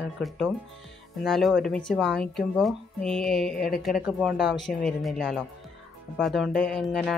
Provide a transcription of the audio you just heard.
കിട്ടും. എന്നാലും ഒരുമിച്ച് വാങ്ങിക്കുമ്പോൾ ഈ ഇടയ്ക്കിടയ്ക്ക് പോകേണ്ട ആവശ്യം വരുന്നില്ലല്ലോ. അപ്പോൾ അതുകൊണ്ട് എങ്ങനെ.